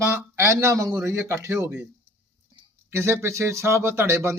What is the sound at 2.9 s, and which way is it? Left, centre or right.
Speech, right.